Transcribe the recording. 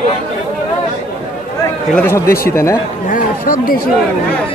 এগুলো তো সব দেশি, তাই না? হ্যাঁ, সব দেশি।